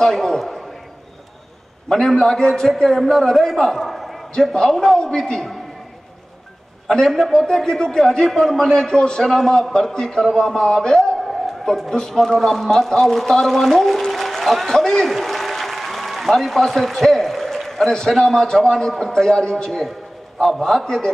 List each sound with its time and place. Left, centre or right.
0.0 s a sound: centre
2.0 s a man's voice: centre
3.0 s a man's voice: centre
3.5 s a sound: centre
4.5 s a man's voice: centre
7.1 s a man's voice: centre
7.4 s a man's voice: centre
11.2 s a sound: centre
11.9 s a man's voice: centre
15.2 s applause: centre
17.8 s a man's voice: centre
20.4 s a man's voice: centre
20.8 s a man's voice: centre